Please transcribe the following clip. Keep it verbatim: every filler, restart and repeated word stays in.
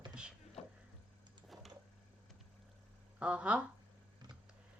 Też. Oho.